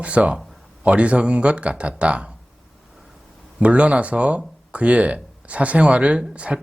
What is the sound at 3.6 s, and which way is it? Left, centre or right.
Speech, right.